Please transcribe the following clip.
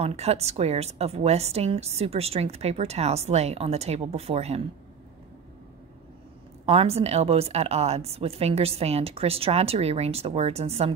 On cut squares of Westing super-strength paper towels lay on the table before him. Arms and elbows at odds, with fingers fanned, Chris tried to rearrange the words in some